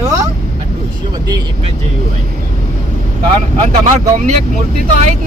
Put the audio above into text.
આ ડોશીઓ બધી એક જ જેવી હોય. અને તમારા ગામની એક મૂર્તિ તો આવી જ.